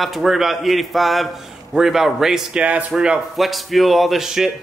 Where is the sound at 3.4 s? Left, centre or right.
Centre.